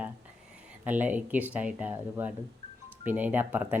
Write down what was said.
നല്ല എനിക്കിഷ്ടമായിട്ടാണ് ഒരുപാട്. പിന്നെ അതിന്റെ അപ്പുറത്ത്.